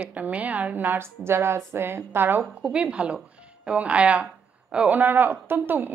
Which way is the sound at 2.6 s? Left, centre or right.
Centre.